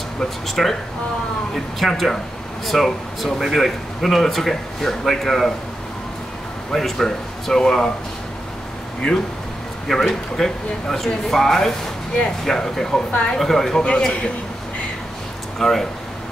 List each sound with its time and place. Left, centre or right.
0.2 s speech: centre
6.7 s speech: centre
9.8 s speech: centre
13.1 s speech: left
13.4 s speech: centre
13.8 s speech: centre
15.6 s speech: centre